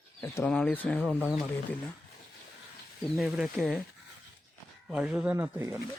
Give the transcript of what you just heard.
എത്ര നാൾ ഈ സ്നേഹം ഉണ്ടാകുമെന്ന് അറിയത്തില്ല. പിന്നെ ഇവിടെയൊക്കെ വഴുതന തൈയുണ്ട്.